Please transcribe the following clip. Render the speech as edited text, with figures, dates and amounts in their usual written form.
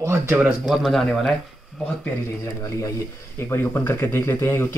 बहुत ज़बरदस्त, बहुत मज़ा आने वाला है, बहुत प्यारी रेंज रहने वाली है। आइए एक बार ओपन करके देख लेते हैं, क्योंकि।